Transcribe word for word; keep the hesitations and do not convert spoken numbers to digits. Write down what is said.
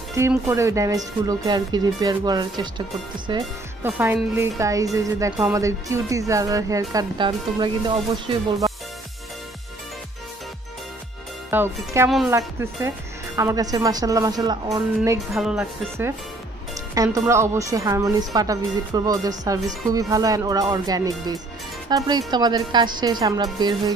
Trim করে ওই ড্যামেজগুলোকে আর কি রিপেয়ার করার চেষ্টা করতেছে। তো ফাইনালি গাইজ, এই যে দেখো আমাদের কিউটি জারার হেয়ার কাট ডান। তোমরা কিন্তু অবশ্যই বলবা ওকে কেমন লাগতেছে। আমার কাছে মাশাল্লাহ মাশাল্লাহ অনেক ভালো লাগতেছে। অ্যান্ড তোমরা অবশ্যই হারমোনি স্পাটা ভিজিট করবো, ওদের সার্ভিস খুবই ভালো অ্যান্ড ওরা অর্গ্যানিক বেস। তারপরে তো আমাদের কাজ শেষ, আমরা বের হয়ে।